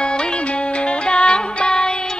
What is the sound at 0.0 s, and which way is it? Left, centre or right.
Music, left.